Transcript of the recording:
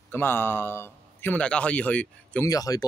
咁啊，希望大家可以去踴躍去報。